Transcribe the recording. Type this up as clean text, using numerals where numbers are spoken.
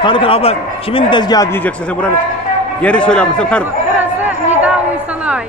Tanıtın abla, kimin tezgahı diyeceksin sen buranın? Yeri söyle abla sen tanıt. Burası Nida Uysal'a ait.